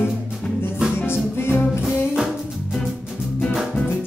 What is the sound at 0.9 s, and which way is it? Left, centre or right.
Music, left.